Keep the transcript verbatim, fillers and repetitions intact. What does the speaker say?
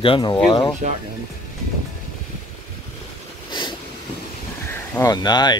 Gun in a while. Shotgun. Oh, nice.